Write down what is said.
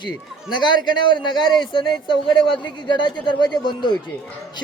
नगारखान्यावर नगारे, सनई, चौघडे वाजले की गडाचे दरवाजे बंद व्हायचे.